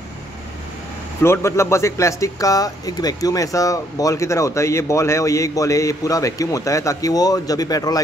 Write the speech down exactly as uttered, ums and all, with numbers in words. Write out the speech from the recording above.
Float मतलब बस एक प्लास्टिक का एक वैक्यूम ऐसा बॉल की तरह होता है। ये बॉल है और ये एक बॉल है, ये पूरा वैक्यूम होता है ताकि वो जब भी पेट्रोल।